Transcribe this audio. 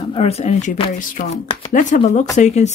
Earth energy, very strong. Let's have a look so you can